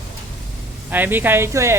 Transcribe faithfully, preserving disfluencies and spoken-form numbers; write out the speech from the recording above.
ไอ้มีใครช่วย